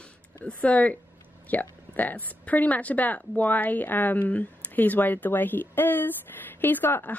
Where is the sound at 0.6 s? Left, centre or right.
Left.